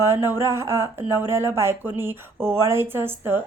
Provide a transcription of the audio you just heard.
नवऱ्याला बायकोनी ओवाळायचं असतं.